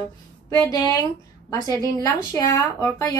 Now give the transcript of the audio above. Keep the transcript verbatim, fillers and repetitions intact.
Pwedeng Vaseline lang siya or kaya